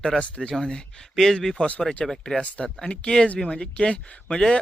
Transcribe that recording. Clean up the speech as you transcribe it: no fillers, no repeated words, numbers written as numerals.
असतं त्याच्यामध्ये, PSB फॉस्फरसच्या bacteria असतात आणि KSB म्हणजे के म्हणजे.